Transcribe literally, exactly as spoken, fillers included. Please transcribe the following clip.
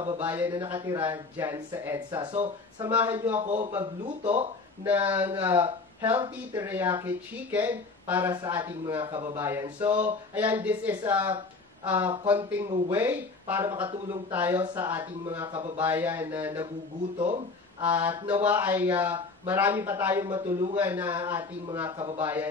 Kababayan na nakatira dyan sa EDSA. So, samahan nyo ako magluto ng uh, healthy teriyaki chicken para sa ating mga kababayan. So, ayan, this is a uh, konting way para makatulong tayo sa ating mga kababayan na nagugutom. At nawa ay uh, marami pa tayong matulungan na ating mga kababayan.